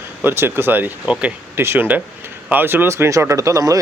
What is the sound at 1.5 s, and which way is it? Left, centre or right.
Speech, right.